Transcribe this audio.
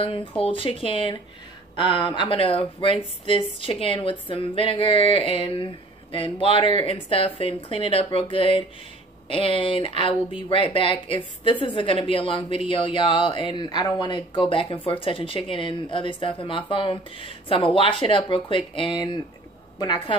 Whole chicken. I'm gonna rinse this chicken with some vinegar and water and stuff and clean it up real good. And I will be right back. This isn't gonna be a long video, y'all, and I don't want to go back and forth touching chicken and other stuff in my phone. So I'm gonna wash it up real quick, and when I come